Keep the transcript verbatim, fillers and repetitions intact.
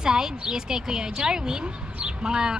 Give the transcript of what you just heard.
Side is kay Kuya Jarwin, mga.